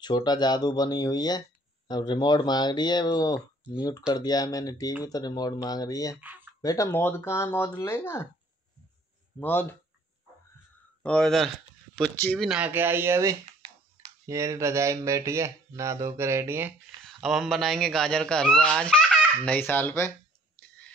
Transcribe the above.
छोटा जादू बनी हुई है। अब रिमोट मांग रही है, वो म्यूट कर दिया है मैंने टीवी, तो रिमोट मांग रही है। बेटा मौत कहाँ है, मौत लेगा मौत। और इधर पुच्ची भी नहा के आई है अभी, ये रजाई में बैठी है, नहा धो के रेडी है। अब हम बनाएंगे गाजर का हलवा आज नई साल पे।